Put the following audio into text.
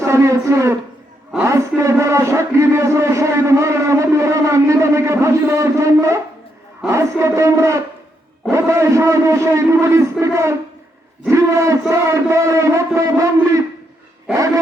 চালিয়েছিল। আজকে যারা সাক্ষী দিয়েছিল শহীদ মাওলানা মতিউর রহমান নিজামীকে ফাঁসি দেওয়ার জন্য, আজকে তোমরা কোথায় শোনাবে সেই ডেপুটি স্পিকার, যিনি আজ চার দেওয়ালের মধ্যে বন্দী?